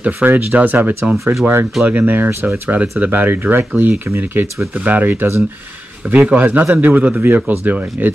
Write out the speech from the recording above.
The fridge does have its own fridge wiring plug in there, so it's routed to the battery directly. It communicates with the battery. It doesn't, the vehicle has nothing to do with what the vehicle's doing.